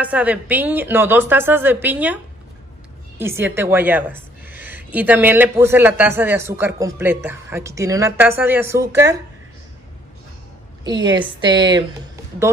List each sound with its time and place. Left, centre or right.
0.0 s a woman's voice: centre
3.2 s a woman's voice: centre
11.1 s a woman's voice: centre